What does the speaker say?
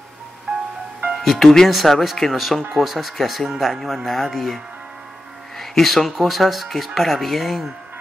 Y tú bien sabes que no son cosas que hacen daño a nadie. Y son cosas que es para bien.